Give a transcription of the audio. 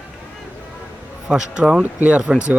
First round clear friends.